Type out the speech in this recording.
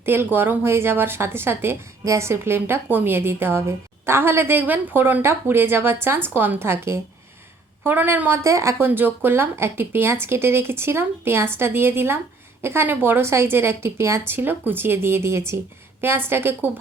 তেল গরম হয়ে যাবার সাথে সাথে গ্যাসের ফ্লেমটা কমিয়ে দিতে হবে, তাহলে দেখবেন ফোড়নটা পুড়ে যাবার চান্স কম থাকে। ফোড়নের মধ্যে এখন যোগ করলাম একটি পেঁয়াজ কেটে রেখেছিলাম, পেঁয়াজটা দিয়ে দিলাম। এখানে বড় সাইজের একটি পেঁয়াজ ছিল, কুচিয়ে দিয়ে দিয়েছি। পেঁয়াজটাকে খুব